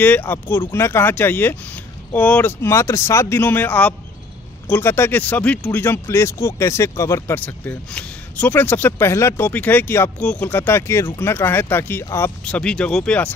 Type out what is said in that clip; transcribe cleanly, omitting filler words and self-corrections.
आपको रुकना कहाँ चाहिए और मात्र 7 दिनों में आप कोलकाता के सभी टूरिज्म प्लेस को कैसे कवर कर सकते हैं। सो फ्रेंड्स, सबसे पहला टॉपिक है कि आपको कोलकाता के रुकना कहाँ है ताकि आप सभी जगहों पे आसानी।